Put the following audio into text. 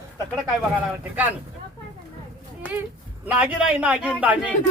तकडं काय बघायला लागलं ठिकाण? नागिन आहे, नागिन, दामी.